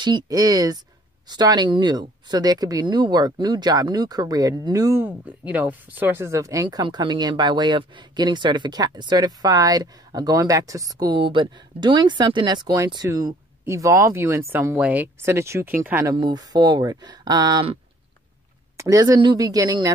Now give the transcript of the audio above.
She is starting new. So there could be new work, new job, new career, new, you know, sources of income coming in by way of getting certified, going back to school, but doing something that's going to evolve you in some way so that you can kind of move forward. There's a new beginning.